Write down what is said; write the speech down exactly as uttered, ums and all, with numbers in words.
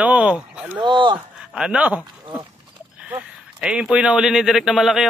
Ano? Ano? Ano? Oh. Eh, yun po yung nahuli ni Direk na malaki.